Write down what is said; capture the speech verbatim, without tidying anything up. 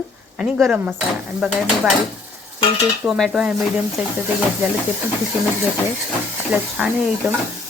आणि गरम मसाला. आणि बघा, मी बारीक इथे एक टोमॅटो आहे मीडियम साईजचं, ते घेतलेलं, ते पण खिसूनच घेतले. आपल्या छान हे एकदम.